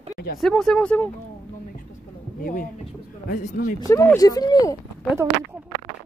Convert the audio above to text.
C'est bon, c'est bon, c'est bon. Non, non, mec, je passe pas là. Mais oui. Non, mec, je passe pas là. Vas-y, non, mais C'est bon, j'ai filmé. Attends, vas-y, prends, prends.